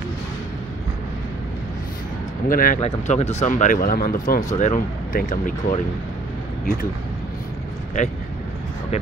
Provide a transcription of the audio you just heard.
I'm gonna act like I'm talking to somebody while I'm on the phone so they don't think I'm recording YouTube. Okay? Okay.